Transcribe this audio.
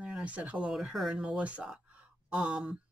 And I said hello to her and Melissa.